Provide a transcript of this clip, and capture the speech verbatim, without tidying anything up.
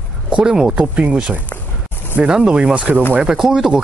これもトッピングしたい。で、何度も言いますけども、やっぱりこういうとこ。